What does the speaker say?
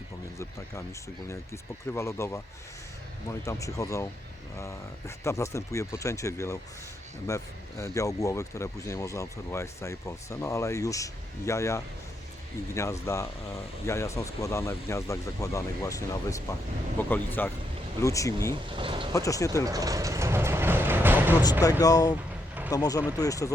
Pomiędzy ptakami, szczególnie jak jest pokrywa lodowa. No i tam przychodzą, tam następuje poczęcie wielu mew białogłowych, które później można obserwować w całej Polsce. No ale już jaja i gniazda, jaja są składane w gniazdach zakładanych właśnie na wyspach w okolicach Lucimi, chociaż nie tylko. Oprócz tego to możemy tu jeszcze